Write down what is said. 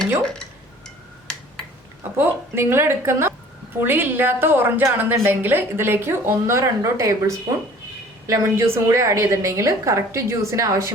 അപ്പോൾ നിങ്ങളെടുക്കുന്ന പുളി ഇല്ലാത്ത ഓറഞ്ച് ആണെന്നുണ്ടെങ്കിൽ ഇതിലേക്ക് 1-2 table spoon lemon ജ്യൂസും കൂടി ആഡ് ചെയ്തിട്ടുണ്ടെങ്കിൽ കറക്റ്റ് ജ്യൂസിന് ആവശ്യം.